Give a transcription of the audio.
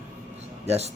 Just